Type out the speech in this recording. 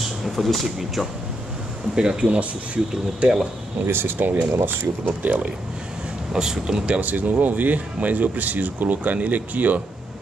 Vamos fazer o seguinte, ó. Vamos pegar aqui o nosso filtro Nutella. Vamos ver se vocês estão vendo o nosso filtro Nutella aí. Nosso filtro Nutella vocês não vão ver, mas eu preciso colocar nele aqui, ó.